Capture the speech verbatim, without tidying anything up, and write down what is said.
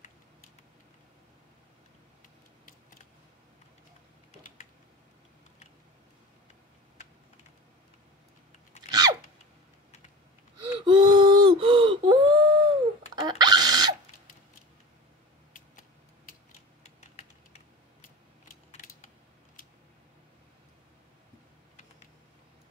Ooh, ooh, uh, ah!